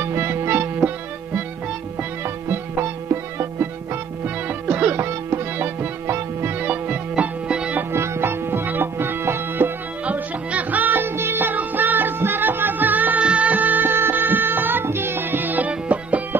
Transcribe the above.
او شنکه خال دې له رخسار سره مزه.